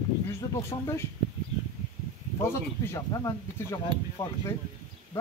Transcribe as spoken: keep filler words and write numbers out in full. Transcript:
Yüzde doksan beş. Fazla tutmayacağım. Hemen bitireceğim abi, farkındayım.